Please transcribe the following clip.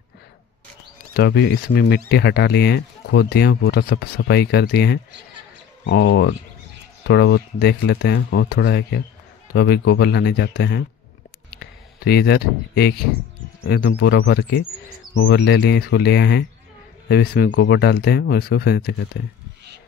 तो अभी इसमें मिट्टी हटा लिए हैं, खोद दिए हैं, पूरा सब सफाई कर दिए हैं और थोड़ा बहुत देख लेते हैं और थोड़ा है क्या। तो अभी गोबर लाने जाते हैं। तो इधर एक एकदम पूरा भर के गोबर ले लिए, इसको ले आए हैं। अब इसमें गोबर डालते हैं और इसको फिनिशिंग करते हैं।